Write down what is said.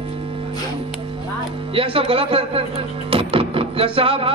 यह सब गलत है जज साहब।